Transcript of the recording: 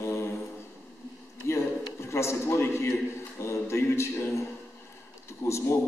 Є прекрасні твори, які дають таку змогу.